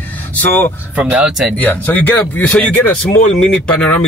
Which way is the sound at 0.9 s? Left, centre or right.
Centre.